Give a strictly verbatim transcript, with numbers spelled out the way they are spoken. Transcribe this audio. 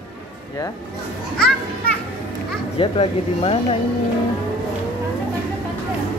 Ya. Jet lagi di mana ini?